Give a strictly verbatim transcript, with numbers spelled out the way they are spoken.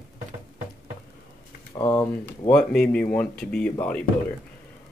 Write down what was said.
Um, what made me want to be a bodybuilder?